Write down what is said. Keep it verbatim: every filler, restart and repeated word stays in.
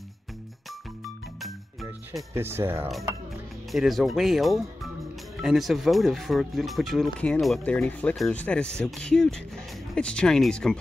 You guys, check this out. It is a whale, and it's a votive for a little, put your little candle up there and he flickers. That is so cute. It's Chinese.